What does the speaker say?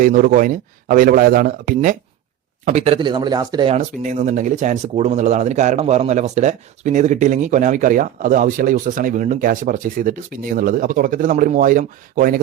700 കോയിന് available ആയതാണ്. പിന്നെ അപ്പോൾ ഇത്തരത്തിൽ നമ്മൾ ലാസ്റ്റ് ഡേ ആണ് സ്പിൻ ചെയ്യുന്നുണ്ടെങ്കിൽ ചാൻസ് കൂടുമെന്നുള്ളതാണ്. അതിന് കാരണം വേറെ ഒന്നുമല്ല, first day spin ചെയ്ത് കിട്ടിയില്ലെങ്കിൽ കൊനാമിക്കറിയാം അത് ആവശ്യമുള്ള യൂസേഴ്സ് ആണെങ്കിൽ വീണ്ടും ക്യാഷ് പർച്ചേസ് ചെയ്തിട്ട് സ്പിൻ ചെയ്യുന്നുള്ളത്. അപ്പോൾ തുടക്കത്തിൽ നമ്മളൊരു 3000 കോയിനൊക്കെ